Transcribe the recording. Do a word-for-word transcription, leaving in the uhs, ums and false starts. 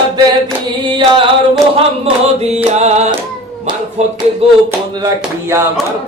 দিয়ার মোহাম্মদিয়া, মারফতকে গোপন রাখিয়া।